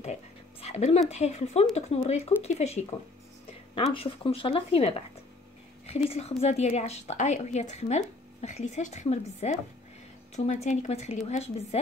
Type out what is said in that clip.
طيب بصح قبل ما نطحيه في الفرن دوك نوريلكم كيفاش يكون. نعاود نشوفكم ان شاء الله فيما بعد. خليت الخبزة ديالي 10 دقائق وهي تخمر، ما خليتهاش تخمر بزاف، نتوما تانيك ما تخليوهاش بزاف.